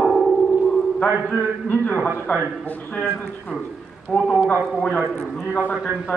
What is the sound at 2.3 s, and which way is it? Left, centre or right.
A man's voice, left.